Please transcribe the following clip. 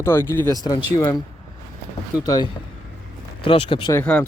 To gliwię strąciłem. Tutaj troszkę przejechałem.